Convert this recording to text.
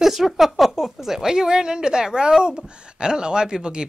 This robe. I was like, what are you wearing under that robe? I don't know why people keep